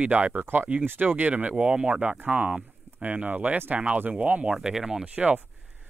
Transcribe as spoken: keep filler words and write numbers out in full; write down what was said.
Diaper. You can still get them at Walmart dot com. And uh, last time I was in Walmart, they had them on the shelf.